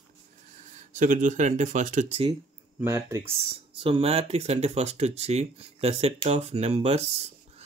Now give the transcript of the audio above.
So ఇక్కడ చూసారంటే first వచ్చి matrix. So matrix అంటే ఫస్ట్ వచ్చి the set of numbers.